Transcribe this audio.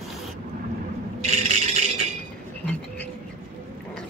(no speech)